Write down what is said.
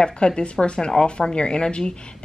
Have cut this person off from your energy.